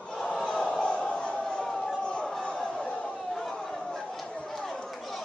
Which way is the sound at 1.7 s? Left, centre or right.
Centre.